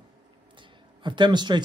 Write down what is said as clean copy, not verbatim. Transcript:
I've demonstrated